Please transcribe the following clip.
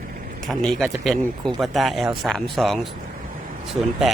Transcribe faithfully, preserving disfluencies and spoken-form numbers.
คันนี้ก็จะเป็นคูโบต้า แอล สามสองศูนย์แปด.